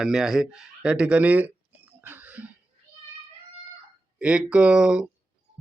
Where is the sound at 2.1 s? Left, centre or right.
Right.